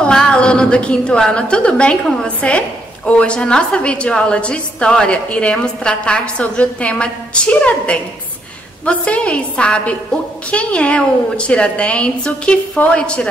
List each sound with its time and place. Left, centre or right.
0.0 s a woman's voice: centre